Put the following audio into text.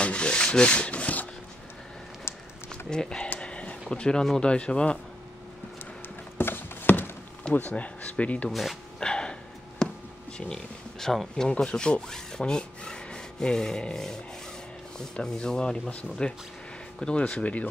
じで滑ってしまいます。で、こちらの台車はここですね、滑り止め1、2、3、4箇所と、ここに、こういった溝がありますので、こういうところで滑り止